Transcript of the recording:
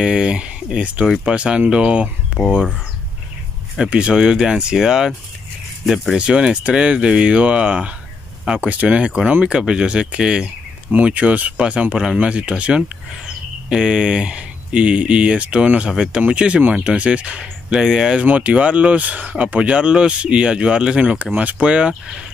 Estoy pasando por episodios de ansiedad, depresión, estrés debido a cuestiones económicas. Pues yo sé que muchos pasan por la misma situación y esto nos afecta muchísimo. Entonces la idea es motivarlos, apoyarlos y ayudarles en lo que más pueda.